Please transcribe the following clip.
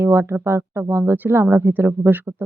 এই ওয়াটার পার্কটা বন্ধ ছিল, আমরা ভিতরে প্রবেশ করতে।